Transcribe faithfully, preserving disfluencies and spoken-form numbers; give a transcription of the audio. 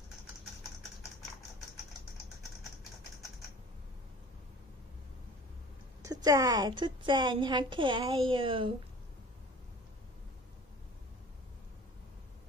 兔仔，兔仔，你好可爱哟！